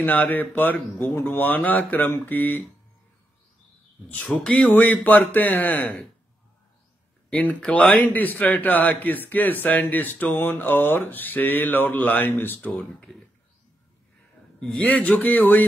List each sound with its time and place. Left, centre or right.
0.0 s a man's voice: left
4.1 s a man's voice: centre
7.2 s a man's voice: centre
12.7 s speech: centre
14.6 s speech: centre